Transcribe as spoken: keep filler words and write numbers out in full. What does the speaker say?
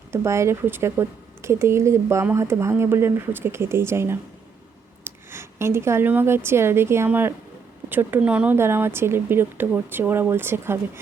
তো বাইরে ফুচকা খেতে গেলে বাম হাতে ভাঙে বলে আমি ফুচকা খেতেই চাই না। এদিকে আলু মাখাচ্ছি, আর এদিকে আমার ছোট্ট ননদ আর আমার ছেলে বিরক্ত করছে, ওরা বলছে খাবে।